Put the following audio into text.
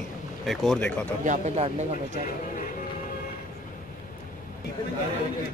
एक और देखा था। यहाँ पे लाडले का बच्चा था।